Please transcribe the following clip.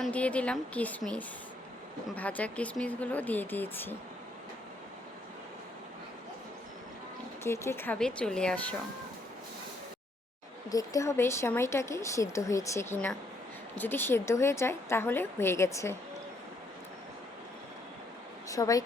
দিয়ে দিলাম কিশমিশ, ভাজা কিশমিশগুলো দিয়ে দিয়েছি। কে কে খাবে চলে আসো। দেখতে হবে সেমাইটাকে সেদ্ধ হয়েছে কিনা। যদি সেদ্ধ হয়ে যায় তাহলে হয়ে গেছে। সবাই।